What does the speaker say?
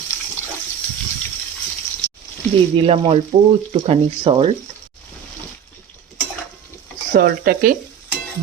দিয়ে দিলাম অল্প একটুখানি সল্ট। সল্টটাকে।